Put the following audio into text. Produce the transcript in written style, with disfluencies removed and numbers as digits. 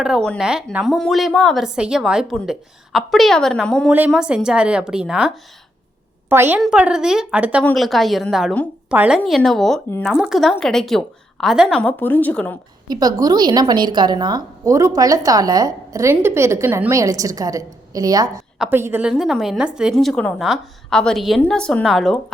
ஒன்றை நம்ம மூலயமா அவர் செய்ய வாய்ப்புண்டு. அப்படி அவர் நம்ம மூலயமா செஞ்சார் அப்படின்னா பயன்படுறது அடுத்தவங்களுக்காக இருந்தாலும் பலன் என்னவோ நமக்கு தான் கிடைக்கும். அதை நம்ம புரிஞ்சுக்கணும். இப்போ குரு என்ன பண்ணியிருக்காருன்னா, ஒரு பழத்தால் 2 பேருக்கு நன்மை அளிச்சிருக்காரு இல்லையா? அப்போ இதிலிருந்து நம்ம என்ன தெரிஞ்சுக்கணும்னா, அவர் என்ன சொன்னாலும்.